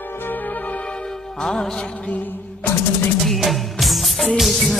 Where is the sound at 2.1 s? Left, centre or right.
Left.